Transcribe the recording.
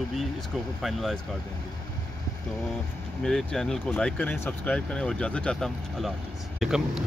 भी इसको फाइनलाइज कर देंगे। तो मेरे चैनल को लाइक करें, सब्सक्राइब करें और इजाज़त चाहता हूँ। अल्लाह हाफिज़।